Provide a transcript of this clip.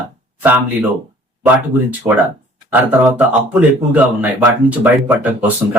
ఫ్యామిలీలో వాటి గురించి కూడా, ఆ తర్వాత అప్పులు ఎక్కువగా ఉన్నాయి, వాటి నుంచి బయటపడటం కోసం.